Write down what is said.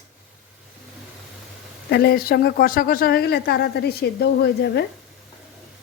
তাহলে এর সঙ্গে কষা কষা হয়ে গেলে তাড়াতাড়ি সেদ্ধও হয়ে যাবে।